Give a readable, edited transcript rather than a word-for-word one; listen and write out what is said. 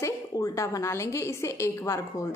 उल्टा बना लेंगे, इसे एक बार खोल।